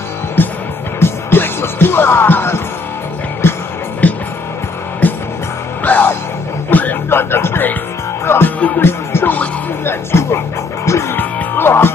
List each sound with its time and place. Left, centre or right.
0.4 s music: left
4.0 s music: left
9.8 s speech: left
10.9 s music: left
11.1 s music: left